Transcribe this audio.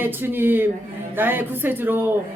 주님, 나의 구세주로.